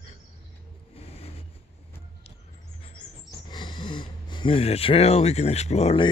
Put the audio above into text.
There's a trail we can explore later.